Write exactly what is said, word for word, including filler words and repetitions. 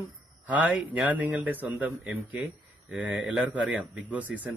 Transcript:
Hi, ഞാൻ നിങ്ങളുടെ സ്വന്തം എം കെ. എല്ലാവർക്കും അറിയാം, big boss season.